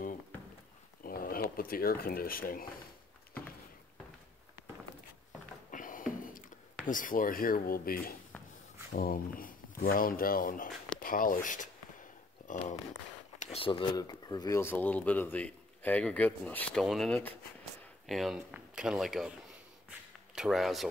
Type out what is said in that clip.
Help with the air conditioning. This floor here will be ground down, polished, so that it reveals a little bit of the aggregate and the stone in it, and kind of like a terrazzo.